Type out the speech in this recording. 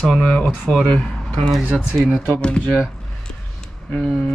Otwory kanalizacyjne to będzie.